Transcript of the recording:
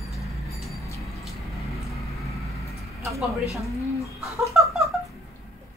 Tough competition.